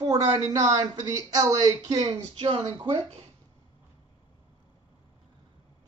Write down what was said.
499 for the LA Kings, Jonathan Quick.